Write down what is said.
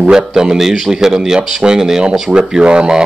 Rip them, and they usually hit on the upswing and they almost rip your arm off.